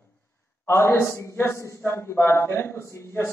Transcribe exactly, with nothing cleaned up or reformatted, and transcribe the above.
और ये CGS system की बात करें तो सीजीएस।